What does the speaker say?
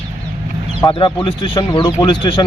Padra police station, Vadu police station.